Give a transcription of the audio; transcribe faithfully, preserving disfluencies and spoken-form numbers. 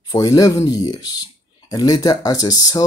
For eleven years, and later as a.